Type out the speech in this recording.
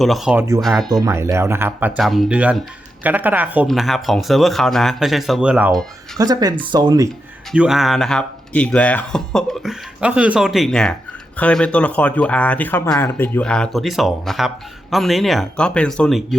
ตัวละคร UR ตัวใหม่แล้วนะครับ ประจำเดือนกรกฎาคมนะครับของเซิร์ฟเวอร์เขานะ ไม่ใช่เซิร์ฟเวอร์เรา ก็จะเป็น Sonic UR นะครับ อีกแล้ว ก็คือ Sonic เนี่ย เคยเป็นตัวละคร UR ที่เข้ามาเป็น UR ตัวที่ 2 นะครับรอบนี้เนี่ยก็เป็น Sonic.